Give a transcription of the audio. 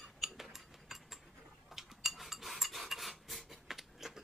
(no speech)